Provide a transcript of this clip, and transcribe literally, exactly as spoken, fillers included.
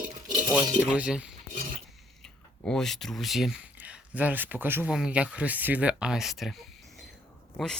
Ось, друзі. Ось, друзі. Зараз покажу вам, як розцвіли айстри. Ось.